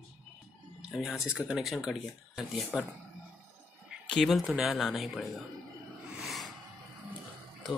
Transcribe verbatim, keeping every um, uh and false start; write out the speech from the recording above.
अब यहाँ से इसका कनेक्शन कट गया, कर दिया, पर केबल तो नया लाना ही पड़ेगा। तो।